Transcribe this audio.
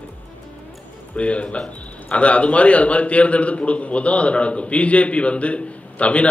புரியுதுங்களா? அது மாதிரி தேர்ந்தெடுத்து கொடுக்கும்போது தான் அது நடக்கும். பிஜேபி வந்து தமிழ்நாடு.